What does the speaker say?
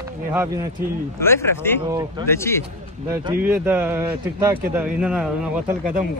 We have in TV. Live رفتی؟ د چی؟ د TV، د ټیک ټاک کې د اینه وتل قدم.